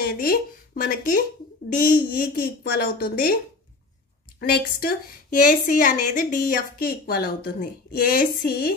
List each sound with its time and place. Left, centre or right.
0.0 s a woman's voice: left
4.4 s a woman's voice: left